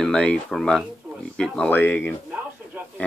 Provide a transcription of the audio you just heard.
Made for my, get my leg and.